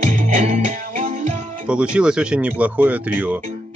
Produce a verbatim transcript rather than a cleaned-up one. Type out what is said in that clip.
Получилось очень неплохое трио.